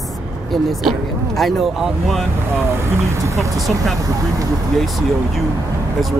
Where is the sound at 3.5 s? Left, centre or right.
Centre.